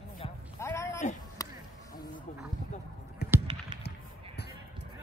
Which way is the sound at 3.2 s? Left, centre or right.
Left.